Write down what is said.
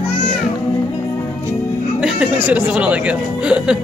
Yeah. She doesn't want to let go.